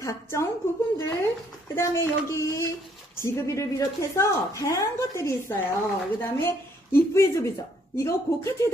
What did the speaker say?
각종 부품들, 그 다음에 여기 지급이를 비롯해서 다양한 것들이 있어요. 그 다음에 이쁘이즈비죠. 이거 고카트에.